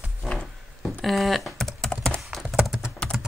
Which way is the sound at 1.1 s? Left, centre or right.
Centre.